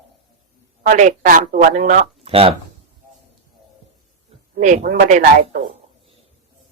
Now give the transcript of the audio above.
เพราะเลขสามตัวหนึ่งเนาะ ครับ เลขมันบ่ได้หลายตัว